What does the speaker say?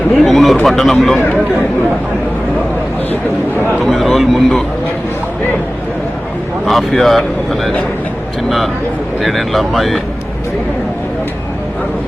పుంగనూరు పట్టణంలో 9 రోజుల ముందు ఆఫియా అనే చిన్న 7 ఏళ్ల అమ్మాయి.